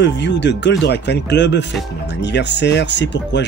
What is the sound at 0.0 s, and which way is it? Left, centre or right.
Speech, left.